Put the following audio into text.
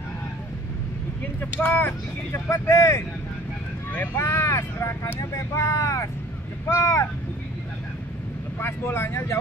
Bikin cepat deh. Bebas, gerakannya bebas. Cepat. Lepas bolanya jauh.